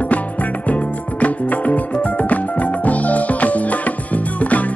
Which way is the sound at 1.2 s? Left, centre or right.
Left.